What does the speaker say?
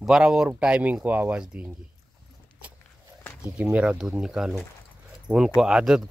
बराबर टाइमिंग को आवाज़ देंगे क्योंकि मेरा दूध निकालो। उनको आदत।